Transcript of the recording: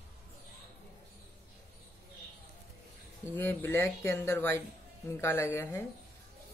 ये ब्लैक के अंदर वाइट निकाला गया है।